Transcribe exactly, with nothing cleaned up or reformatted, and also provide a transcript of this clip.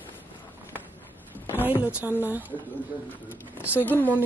Hi, Lotanna. Say good morning.